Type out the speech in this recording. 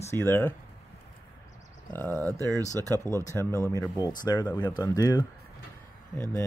See there? There's a couple of 10 millimeter bolts there that we have to undo. And then